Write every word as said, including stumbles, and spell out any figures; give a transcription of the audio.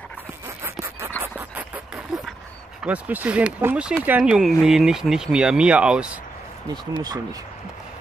Was bist du denn? Du musst nicht deinen Jungen. Nee, nicht, nicht mir. Mir aus. Nicht, du musst du nicht.